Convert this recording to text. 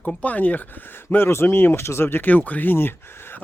Компаніях. Ми розуміємо, що завдяки Україні.